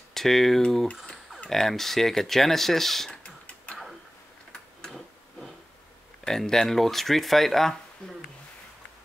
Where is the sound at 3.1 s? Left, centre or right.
Left.